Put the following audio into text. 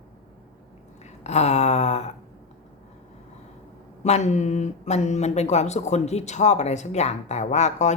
มันเป็นความรู้สึกคนที่ชอบอะไรสักอย่าง แต่ว่าก็